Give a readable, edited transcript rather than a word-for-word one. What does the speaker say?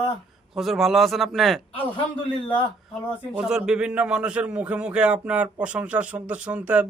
হুজুর ভালো আছেন আপনি? আলহামদুলিল্লাহ ভালো আছি। হুজুর, বিভিন্ন মানুষের মুখে মুখে আপনার প্রশংসা শুনতে শুনতে।